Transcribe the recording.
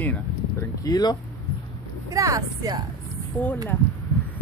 Tranquilo. Gracias. Hola.